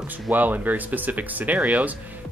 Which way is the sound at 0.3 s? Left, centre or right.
Right.